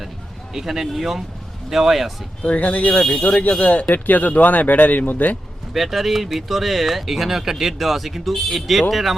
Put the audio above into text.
এখানে নিয়ম দেওয়াই আছে। তো এখানে কি ভাই ভিতরে কি আছে, ডেট কি আছে দেওয়া নাই ব্যাটারির মধ্যে? ব্যাটারির ভিতরে এখানে একটা ডেট দেওয়া আছে, কিন্তু এই ডেটের।